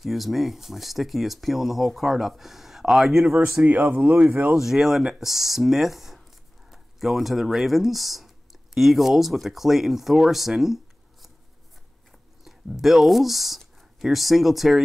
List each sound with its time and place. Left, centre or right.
0.0 s speech: centre
3.6 s speech: right
4.5 s speech: centre
12.4 s speech: centre